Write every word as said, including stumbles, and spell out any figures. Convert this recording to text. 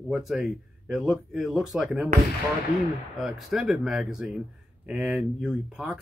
What's a, it look it looks like an M one carbine uh, extended magazine, and you epoxy.